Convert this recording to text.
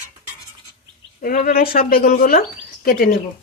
এভাবে আমি সব বেগুনগুলো কেটে নেব।